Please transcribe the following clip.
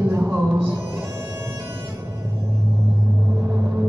The hose.